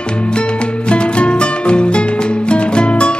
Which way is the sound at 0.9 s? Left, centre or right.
Left.